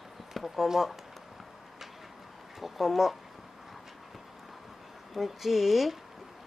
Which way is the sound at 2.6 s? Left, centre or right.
Centre.